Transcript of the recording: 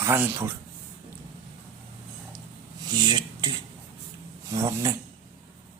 All board 8 1.